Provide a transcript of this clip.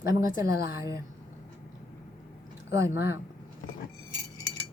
แล้วมันก็จะละลายเลย อร่อยมาก